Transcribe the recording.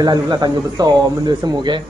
Lalu lah Tanjung Besar benda semua ke.